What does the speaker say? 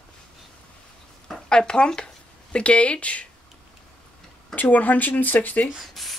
I pump the gauge to 160.